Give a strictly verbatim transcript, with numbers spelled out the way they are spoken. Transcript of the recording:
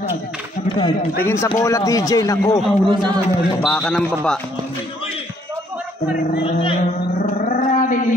Number twelve. Tingin sa bola, D J. Nako. Baba ka ng baba. Robin.